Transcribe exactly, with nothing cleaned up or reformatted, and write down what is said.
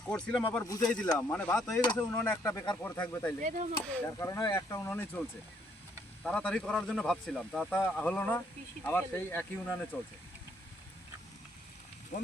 করছিলাম, আবার বুঝাই দিলাম, মানে ভাত হয়ে গেছে, উনুনে একটা বেকার পড়ে থাকবে তাইলে, যার কারণে একটা উনুনে চলছে। তাড়াতাড়ি করার জন্য ভাবছিলাম, তা তা হলো না, আবার সেই একই উনানে চলছে।